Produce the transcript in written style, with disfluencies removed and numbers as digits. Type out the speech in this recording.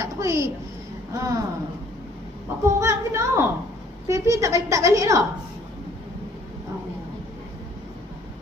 Terus. Ha. Berapa orang kena? Pipi tak balik dah. Oh.